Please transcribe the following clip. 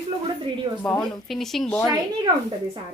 లో కూడా 3D వస్తుంది. బాగుంది, ఫినిషింగ్ బాగుంది. షైనీగా ఉంటది సారీ.